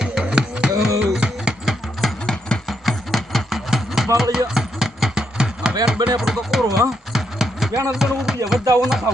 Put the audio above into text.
બાવળિયા. આ વેણ બને પર તો કોરો. હા, વેણ જ બનવું જોઈએ, બધા ના ખાવું.